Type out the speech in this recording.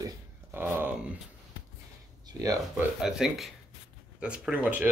So yeah, but I think that's pretty much it.